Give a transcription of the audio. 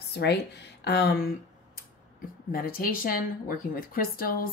Right? Meditation, working with crystals.